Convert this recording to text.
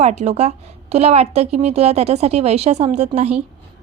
वाटलो का? तुला वाटतं की मी तुला त्याच्यासाठी वैश्या समजत नाही?